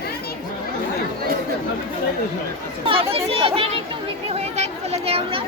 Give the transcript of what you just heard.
বিক্রি হয়ে যায়, চলে যাই আমরা।